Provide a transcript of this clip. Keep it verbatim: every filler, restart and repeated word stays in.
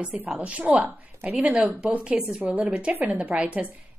Follow Shmuel, right? Even though both cases were a little bit different in the Braitas,